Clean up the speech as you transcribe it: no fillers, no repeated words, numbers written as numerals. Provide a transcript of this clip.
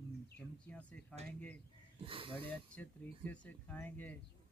चमचियाँ से खाएंगे, बड़े अच्छे तरीके से खाएंगे।